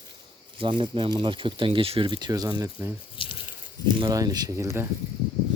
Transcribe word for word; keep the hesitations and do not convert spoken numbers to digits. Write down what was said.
Zannetmeyin bunlar kökten geçiyor bitiyor zannetmeyin. Bunlar aynı şekilde.